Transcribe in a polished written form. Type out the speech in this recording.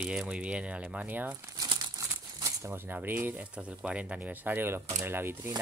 Pillé muy bien en Alemania. Tengo sin abrir. Esto es del 40 aniversario, que los pondré en la vitrina.